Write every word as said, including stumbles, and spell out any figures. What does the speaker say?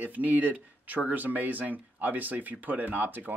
If needed. Trigger's amazing. Obviously, if you put an optic on